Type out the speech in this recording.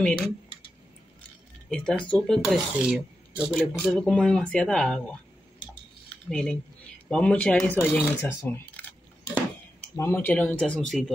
Miren, está súper crecido. Lo que le puse fue como demasiada agua. Miren, vamos a echar eso allá en el sazón. Vamos a echarlo en el sazoncito.